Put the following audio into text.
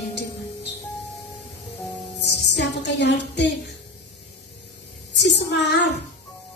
Andriamanitra. Tsisy afaka hiaro tena. Tsisy maharo.